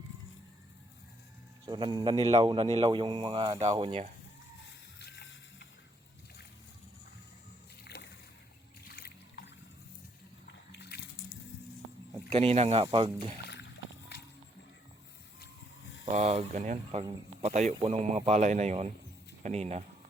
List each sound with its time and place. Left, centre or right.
1.6 s a man's voice: centre
4.9 s music: left
9.0 s trickle: left
10.4 s a sound: left
12.3 s a man's voice: right
13.5 s a sound: left
16.1 s a man's voice: right